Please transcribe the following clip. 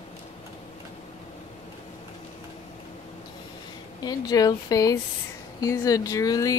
Your drool face. You so drooly.